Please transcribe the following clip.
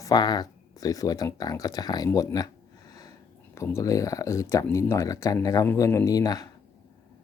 ฝ้าสวยๆต่างๆ ก็จะหายหมดนะ ผมก็เลยจับนิดหน่อยละกันนะครับเพื่อนวันนี้นะ